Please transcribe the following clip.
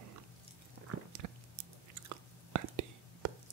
A deep.